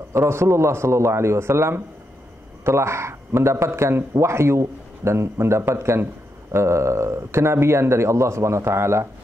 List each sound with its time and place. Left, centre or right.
0.1 s speech: right